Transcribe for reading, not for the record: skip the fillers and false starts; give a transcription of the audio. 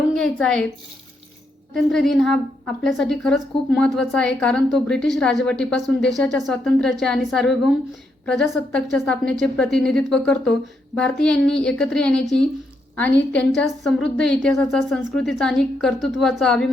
घ्यायचा आहे. स्वातंत्र्य दिन हा आपल्यासाठी खरंच खूप महत्त्वाचा आहे, कारण तो ब्रिटिश राजवटीपासून देशाच्या स्वातंत्र्याचे आणि सार्वभौम प्रजासत्ताकच्या स्थापनेचे प्रतिनिधित्व करतो. भारतीयांनी एकत्र येण्याची आणि त्यांच्या समृद्ध इतिहासाचा, संस्कृतीचा आणि कर्तृत्वाचा अभिमान.